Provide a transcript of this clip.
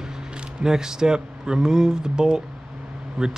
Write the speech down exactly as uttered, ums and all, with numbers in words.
Next step, remove the bolt.